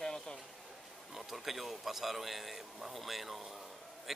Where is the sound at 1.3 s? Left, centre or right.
Centre.